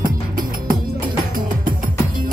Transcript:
(no speech)